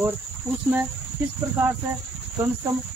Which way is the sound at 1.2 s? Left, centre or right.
Right.